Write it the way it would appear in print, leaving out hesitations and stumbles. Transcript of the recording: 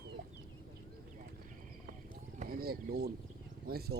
ไม้แรกโดน ไม้สอง